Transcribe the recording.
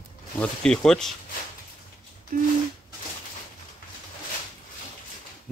Вот такие хочешь?